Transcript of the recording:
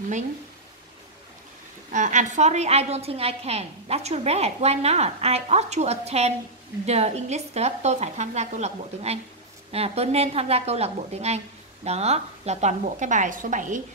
Minh. I'm sorry, I don't think I can. That's too bad. Why not? I ought to attend the English club. Tôi phải tham gia câu lạc bộ tiếng Anh. Tôi nên tham gia câu lạc bộ tiếng Anh. Đó là toàn bộ cái bài số 7.